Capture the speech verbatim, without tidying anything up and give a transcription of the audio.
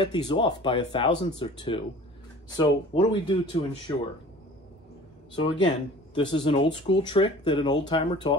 Get these off by a thousandth or two. So what do we do to ensure? So again, this is an old school trick that an old timer taught.